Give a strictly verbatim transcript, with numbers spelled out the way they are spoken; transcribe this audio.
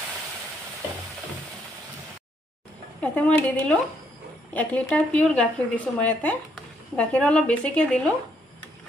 ইয়াতে মই দি দিলোঁ এক লিটাৰ পিয়'ৰ গাখীৰ দিছোঁ। মই ইয়াতে গাখীৰ অলপ বেছিকৈ দিলোঁ।